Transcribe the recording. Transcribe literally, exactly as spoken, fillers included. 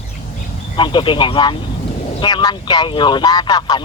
มันจะเป็นอย่างนั้น แม่มั่นใจอยู่นะถ้าฝัน